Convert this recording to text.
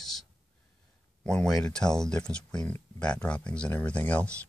One way to tell the difference between bat droppings and everything else.